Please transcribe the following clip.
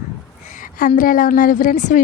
అందరూ ఎలా ఉన్నారు ఫ్రెండ్స్?